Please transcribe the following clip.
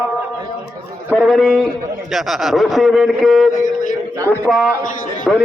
Parbhani, Rossi मेंढके कुप्पा दोन्ही.